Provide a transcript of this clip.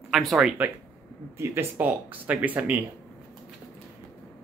I'm sorry, like, this box, like, they sent me.